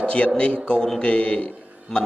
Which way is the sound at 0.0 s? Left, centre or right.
Left.